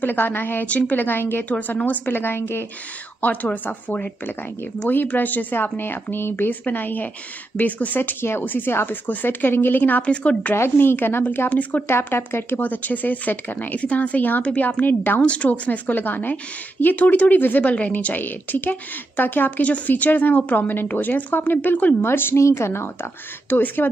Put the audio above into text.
पे लगाना है, चिन पे लगाएंगे, थोड़ा सा नोज़ पे लगाएंगे और थोड़ा सा फोरहेड पे लगाएंगे। वही ब्रश जैसे आपने अपनी बेस बनाई है, बेस को सेट किया है, उसी से आप इसको सेट करेंगे, लेकिन आपने इसको ड्रैग नहीं करना, बल्कि आपने इसको टैप टैप करके बहुत अच्छे से सेट करना है। इसी तरह से यहाँ पे भी आपने डाउन स्ट्रोक्स में इसको लगाना है। ये थोड़ी थोड़ी विजिबल रहनी चाहिए, ठीक है, ताकि आपके जो फीचर्स हैं वो प्रोमिनेंट हो जाए। इसको आपने बिल्कुल मर्ज नहीं करना होता। तो इसके बाद।